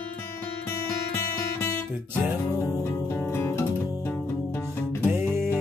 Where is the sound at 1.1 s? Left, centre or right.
Left.